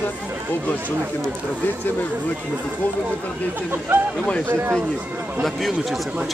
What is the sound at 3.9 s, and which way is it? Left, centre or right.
Speech, right.